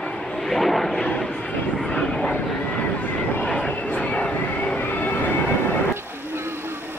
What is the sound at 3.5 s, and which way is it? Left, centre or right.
Vehicle, left.